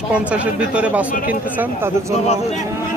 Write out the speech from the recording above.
50-এর ভিতরে বাছুর কিনতে চান তাদের জন্য।